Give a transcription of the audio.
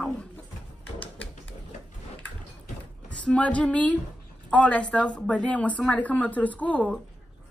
Smudging me, all that stuff. But then when somebody come up to the school,